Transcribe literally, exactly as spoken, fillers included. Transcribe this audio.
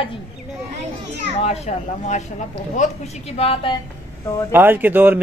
जी, माशाल्लाह माशाल्लाह, बहुत खुशी की बात है। तो आज के दौर में।